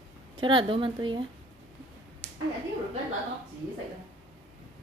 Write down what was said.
Sarado man to ya. Ay, adi, Ruben, lalo. Sige.